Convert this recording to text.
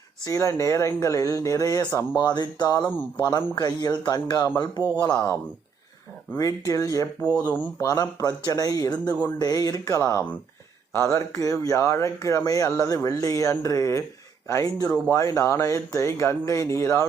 சில நேரங்களில் நிறைய சம்பாதித்தாலும் பணம் கையில் தங்காமல் போகலாம். வீட்டில் எப்போதும் பண பிரச்சனை இருந்து கொண்டே இருக்கலாம். அதற்கு வியாழக்கிழமை அல்லது வெள்ளி அன்று 5 ரூபாய் நாணயத்தை கங்கை நீரால்.